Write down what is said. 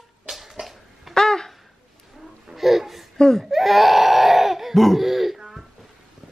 Ah. Boo.